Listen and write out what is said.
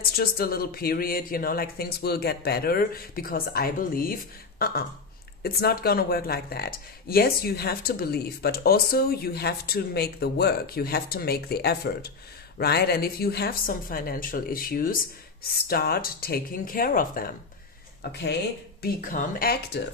Just a little period, you know, like things will get better because I believe. It's not going to work like that. Yes, you have to believe, but also you have to make the work. You have to make the effort, right? And if you have some financial issues, start taking care of them, okay? Become active.